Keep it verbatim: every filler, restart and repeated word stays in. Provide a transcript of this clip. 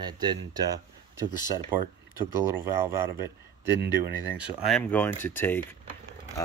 It didn't, uh, took the set apart, took the little valve out of it, didn't do anything. So I am going to take